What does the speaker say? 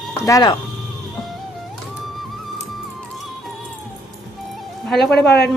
দাঁড়াও, ভালো করে।